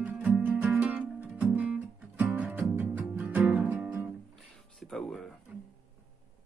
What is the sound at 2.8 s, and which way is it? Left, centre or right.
Music, right.